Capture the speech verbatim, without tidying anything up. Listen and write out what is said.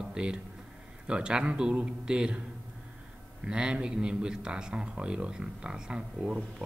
Дээр ёо жаран дөрөв дээр наймыг нэмбэл далан хоёр болно, далан гурав.